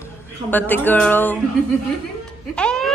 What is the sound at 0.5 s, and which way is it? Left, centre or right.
Speech, centre.